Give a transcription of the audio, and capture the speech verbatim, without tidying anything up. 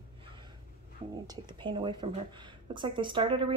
Let me take the paint away from her. Looks like they started a